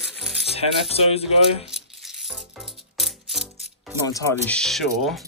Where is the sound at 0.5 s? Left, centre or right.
Centre.